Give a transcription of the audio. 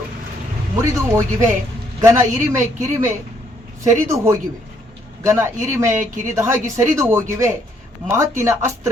ಮುರಿದು ಹೋಗಿವೆ. ಘನ ಹಿರಿಮೆ ಕಿರಿಮೆ ಸರಿದು ಹೋಗಿವೆ. ಘನ ಹಿರಿಮೆ ಕಿರಿದಾಗಿ ಸರಿದು ಹೋಗಿವೆ. ಮಾತಿನ ಅಸ್ತ್ರ.